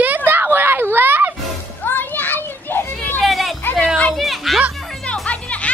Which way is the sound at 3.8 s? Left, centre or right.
Left.